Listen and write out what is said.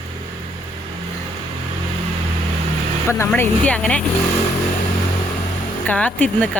അപ്പം നമ്മുടെ ഇന്ത്യ അങ്ങനെ കാത്തിരുന്ന്.